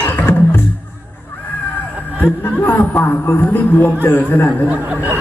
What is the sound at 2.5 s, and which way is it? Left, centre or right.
A man's voice, left.